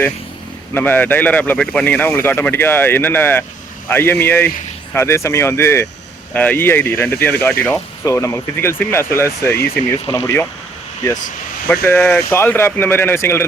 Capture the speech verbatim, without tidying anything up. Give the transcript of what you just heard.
நம்ம டைலர் ஆப்பில் போயிட்டு பண்ணீங்கன்னா உங்களுக்கு ஆட்டோமேட்டிக்காக என்னென்ன ஐஎம்இஐ, அதே சமயம் வந்து இஐடி ரெண்டுத்தையும் அது காட்டிடும். ஸோ நமக்கு physical SIM as well as e SIM use பண்ண முடியும். S, but call drop இந்த மாதிரியான விஷயங்கள்.